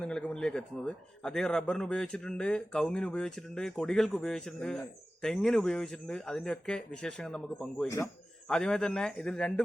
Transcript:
നിങ്ങൾക്ക് മുന്നിലേക്ക് എത്തുന്നത്. അദ്ദേഹം റബ്ബറിന് ഉപയോഗിച്ചിട്ടുണ്ട്, കവുങ്ങിന് ഉപയോഗിച്ചിട്ടുണ്ട്, കൊടികൾക്ക് ഉപയോഗിച്ചിട്ടുണ്ട്, തെങ്ങിന് ഉപയോഗിച്ചിട്ടുണ്ട്. അതിന്റെയൊക്കെ വിശേഷങ്ങൾ നമുക്ക് പങ്കുവയ്ക്കാം. ആദ്യമായി തന്നെ ഇതിൽ രണ്ട്